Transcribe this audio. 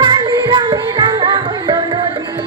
কালি রঙে রাঙা হইল নদী।